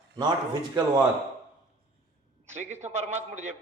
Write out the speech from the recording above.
Not physical war. Srikrishna పరమాత్ముడు.